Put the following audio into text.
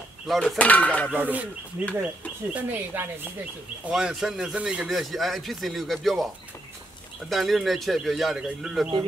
ဘလောက်လဲ 12 ဧကလား ဘလောက်တော့ 48 12 ဧကနဲ့ 48 ဗျ။ အော် 12 က 48 အဲဖြစ်စဉ်လေးကိုပြောပါဦး။ အတန်လေးနဲ့ချက်ပြောရတယ်ကလွတ်လွတ်။